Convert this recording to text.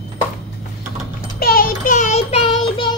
Baby, baby.